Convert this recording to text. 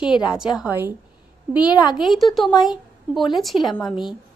সে রাজা হয়। বিয়ের আগেই তো তোমায় বলেছিলাম আমি।